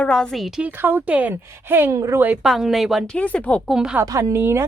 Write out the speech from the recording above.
ราศีที่เข้าเกณฑ์เฮงรวยปังในวันที่ 16 กุมภาพันธ์นี้นะ